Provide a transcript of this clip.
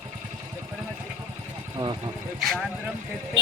ఆహా. రేపు సాయంత్రం తెస్తే.